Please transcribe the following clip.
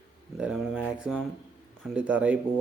എന്തായാലും നമ്മൾ മാക്സിമം വണ്ടി തറയിൽ.